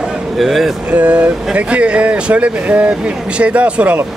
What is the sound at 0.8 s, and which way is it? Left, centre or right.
Speech, right.